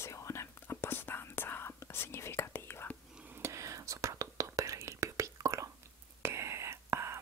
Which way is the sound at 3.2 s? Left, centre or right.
Right.